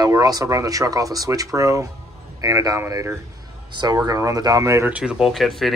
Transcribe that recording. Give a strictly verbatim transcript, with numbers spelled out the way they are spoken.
Uh, we're also running the truck off a Switch Pro and a Dominator. So we're gonna run the Dominator to the bulkhead fitting.